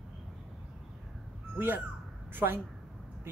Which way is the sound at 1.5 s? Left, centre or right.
Right.